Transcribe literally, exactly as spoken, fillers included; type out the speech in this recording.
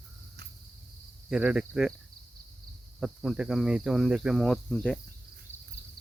ಎರಡು ಎಕರೆ ಹತ್ತು ಗುಂಟೆ ಕಮ್ಮಿ ಐತೆ, ಒಂದು ಎಕರೆ ಮೂವತ್ತು ಗುಂಟೆ.